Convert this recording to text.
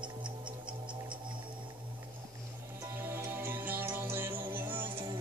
In our own little world.